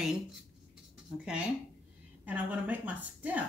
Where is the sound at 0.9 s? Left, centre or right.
Centre.